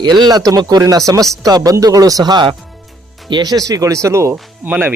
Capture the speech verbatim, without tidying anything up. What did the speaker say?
ಎಲ್ಲ ತುಮಕೂರಿನ ಸಮಸ್ತ ಬಂಧುಗಳು ಸಹ ಯಶಸ್ವಿಗೊಳಿಸಲು ಮನವಿ.